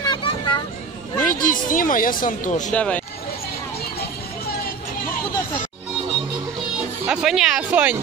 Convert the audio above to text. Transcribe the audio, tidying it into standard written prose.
Ну иди с ним, а я с Антошей. Давай. Ну куда ты? Афоня, Афонь.